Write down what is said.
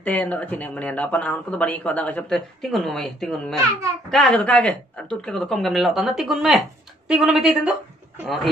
Te endo china mene endo apana hon ko do bani ko ada hisab te tingun me mai, tingun me. Kage do kage. Tutka ko do kom gem nelo tana, tingun me. Tingun me te do.